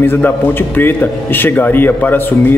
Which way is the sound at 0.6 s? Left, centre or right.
Left.